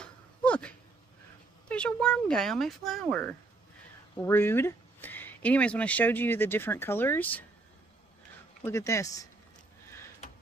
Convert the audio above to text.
Look, there's a worm guy on my flower. Rude. Anyways, when I showed you the different colors, look at this.